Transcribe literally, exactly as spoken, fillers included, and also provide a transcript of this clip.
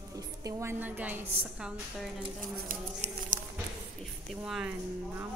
fifty-one na guys sa counter nandun na guys. fifty-one.